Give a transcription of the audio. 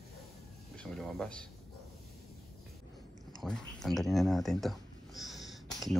Gusto mo lumabas? Okay, tanggalin na natin to.